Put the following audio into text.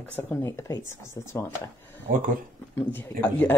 Because I couldn't eat the pizza because of the tomato. I could. Yeah,